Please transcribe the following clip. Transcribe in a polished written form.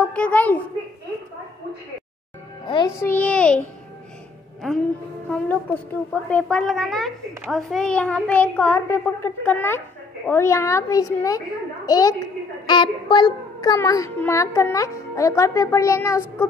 Okay guys, ऐसे ये हम लोग उसके ऊपर पेपर लगाना है और फिर यहाँ पे एक और पेपर कट करना है और यहाँ पे इसमें एक एप्पल का मार्क करना है और एक और पेपर लेना है, उसको।